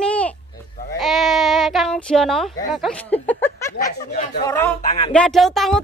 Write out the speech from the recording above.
Ini Kang Jono, Kakang. Nggak ada utang.